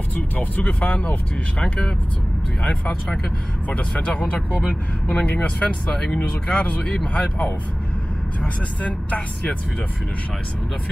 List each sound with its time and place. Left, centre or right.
0.4 s speech: left
1.6 s speech: centre
3.9 s speech: centre